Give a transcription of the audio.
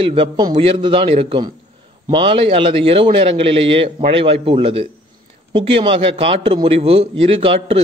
வெப்பம் உயர்ந்துதான் இருக்கும். மாலை அல்லது இரவு நேரங்களிலேயே மழை வாய்ப்பு உள்ளது. முக்கியமாக காற்று முறிவு, இரு காற்று.